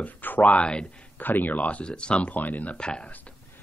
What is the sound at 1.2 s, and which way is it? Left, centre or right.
Speech, left.